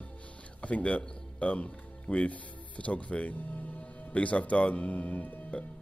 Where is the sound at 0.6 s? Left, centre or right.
Left.